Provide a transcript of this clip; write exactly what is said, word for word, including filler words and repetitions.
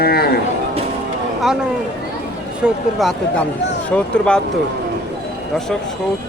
এখন সত্তর বাহাত্তর দাম দিচ্ছে। সত্তর বাহাত্তর। দর্শক, সত্তর।